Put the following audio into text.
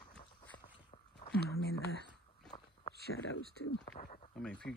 And I'm in the shadows too. I mean, if you